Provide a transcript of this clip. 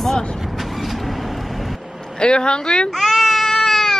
Are you hungry?